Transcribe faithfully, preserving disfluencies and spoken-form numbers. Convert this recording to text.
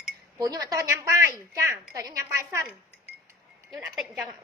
ព្រោះខ្ញុំអត់តញ៉ាំបាយចាតខ្ញុំញ៉ាំបាយសិនខ្ញុំដាក់តិចអញ្ចឹង។